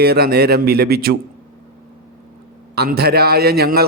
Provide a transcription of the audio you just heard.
നേരം വിലപിച്ചു. അന്ധരായ ഞങ്ങൾ.